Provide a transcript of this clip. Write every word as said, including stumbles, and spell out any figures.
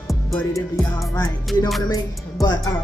But it'll be all right. You know what I mean? But um,